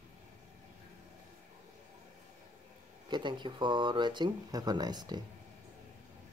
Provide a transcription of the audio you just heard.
Okay, thank you for watching. Have a nice day.